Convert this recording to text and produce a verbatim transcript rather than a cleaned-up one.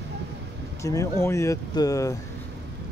Ikki ming o'n yetti.